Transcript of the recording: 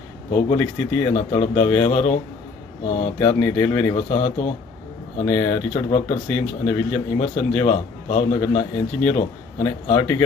ભૌગોલિક સ્થિતિ, એના તળપદા વ્યવહારો, ત્યારની રેલવેની વસાહતો અને Richard Procter seems અને વિલિયમ ઇમર્સન જેવા ભાવનગરના એન્જિનિયરો અને આર્કિટેક્ટ.